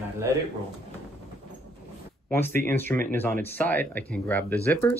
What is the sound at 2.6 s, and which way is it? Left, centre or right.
Speech, centre.